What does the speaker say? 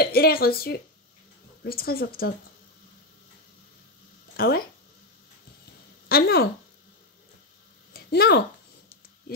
Je l'ai reçu le 13 octobre. Ah ouais? Ah non! Non!